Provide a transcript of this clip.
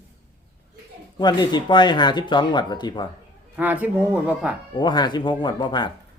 งวดนี้สิปล่อย52งวดว่าติพ่อ 56งวดบ่พลาด โอ้56งวดบ่พลาด